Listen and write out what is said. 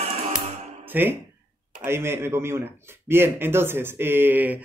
¿Sí? Ahí me comí una. Bien, entonces,